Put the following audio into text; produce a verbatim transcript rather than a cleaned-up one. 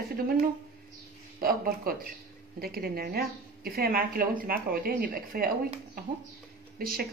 تستفيدوا منه باكبر قدر. ده كده النعناع كفاية معاكي، لو انت معاكي عودين يبقى كفاية قوي اهو بالشكل.